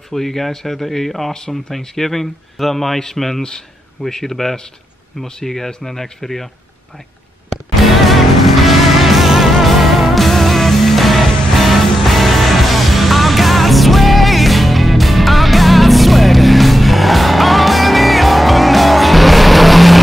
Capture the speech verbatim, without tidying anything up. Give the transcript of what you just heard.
Hopefully you guys had a awesome Thanksgiving. The Meismans wish you the best, and we'll see you guys in the next video. Bye. I got sway, I got swagger. All in the open, no.